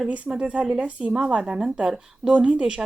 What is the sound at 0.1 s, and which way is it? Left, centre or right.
Speech, right.